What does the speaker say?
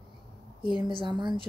Еліміз аман.